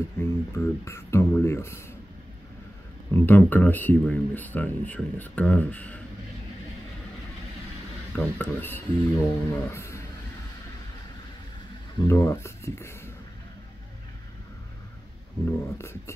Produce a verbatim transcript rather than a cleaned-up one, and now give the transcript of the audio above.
Там лес. Ну, там красивые места, ничего не скажешь. Там красиво у нас. двадцать икс. двадцать.